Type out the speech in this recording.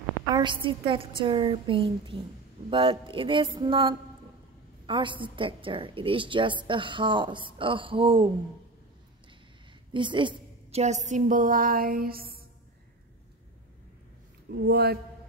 Architecture painting, but it is not architecture, it is just a house, a home. This is just symbolize what